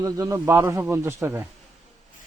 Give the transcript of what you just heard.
জন্য 1250 টাকায়।